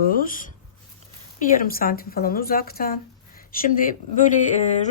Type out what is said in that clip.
Bir yarım santim falan uzaktan. Şimdi böyle.